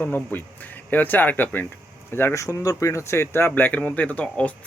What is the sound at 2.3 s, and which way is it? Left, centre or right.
Speech, left.